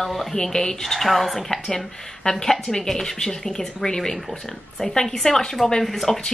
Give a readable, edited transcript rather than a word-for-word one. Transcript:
He engaged Charles and kept him engaged, which I think is really, really important. So thank you so much to Robin for this opportunity.